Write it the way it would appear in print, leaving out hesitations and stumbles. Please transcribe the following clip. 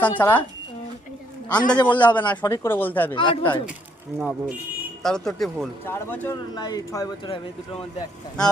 ছাড়া আন্দাজে বললে হবে না, সঠিক করে বলতে হবে। একটাই। না, ভুল। তার উত্তরটি ভুল। 4 বছর নাই 6 বছর হবে, এই দুটোর মধ্যে একটা। না।